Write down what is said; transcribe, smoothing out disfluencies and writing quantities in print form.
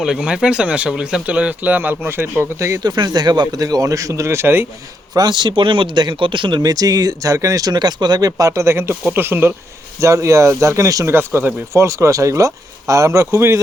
আলাইকুম hi friends, আমি আশরাফুল ইসলাম চলে আসলাম আলপনা শাড়ির পক্ষ থেকে। তো ফ্রেন্ডস, দেখাবো আপনাদেরকে অনেক সুন্দর করে শাড়ি ফ্রান্স শিপনের মধ্যে। দেখেন কত সুন্দর মেচি ঝাড়খান্ড স্টোনের কাজ করা থাকবে। পাটা দেখেন তো কত সুন্দর ঝাড়খান্ড স্টোনের কাজ করা থাকবে, ফলস করা শাড়িগুলো। আর আমরা খুবই।